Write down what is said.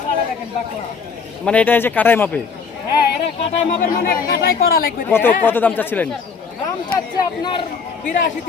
মানে এটা এই যে কাটাই মাপে। হ্যাঁ, এটা কাটাই মাপের, মানে কাটাই করা লাগবে। কত কত দাম চাচ্ছিলেন? দাম চাচ্ছে আপনার 82।